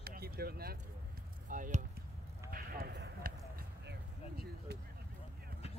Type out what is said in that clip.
Keep doing that.